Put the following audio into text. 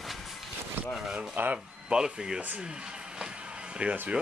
Sorry, man. I have butterfingers. Are you gonna spew